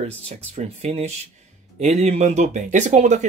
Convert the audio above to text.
Extreme Finish. Ele mandou bem. Esse combo da